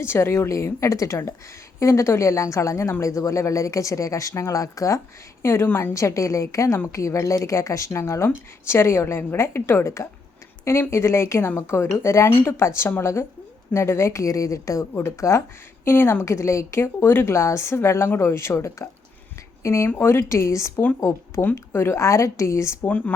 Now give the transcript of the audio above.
ചെറിയുള്ളിയും എടുത്തിട്ടുണ്ട്. ഇതിന്റെ തൊലിയെല്ലാം കളഞ്ഞ് നമ്മൾ ഇതുപോലെ വെള്ളരിക്ക ചെറിയ കഷ്ണങ്ങളാക്കുക. ഇനി ഒരു മൺചട്ടിയിലേക്ക് നമുക്ക് ഈ വെള്ളരിക്ക കഷ്ണങ്ങളും ചെറിയ ഉള്ളിയും കൂടെ ഇട്ട് കൊടുക്കുക. ഇനിയും ഇതിലേക്ക് നമുക്കൊരു 2 പച്ചമുളക് നടുവേ കീറിയതിട്ട് കൊടുക്കുക. ഇനി നമുക്കിതിലേക്ക് ഒരു ഗ്ലാസ് വെള്ളം കൂടെ ഒഴിച്ചു കൊടുക്കുക. ഇനിയും ഒരു ടീസ്പൂൺ ഉപ്പും ഒരു അര ടീസ്പൂൺ.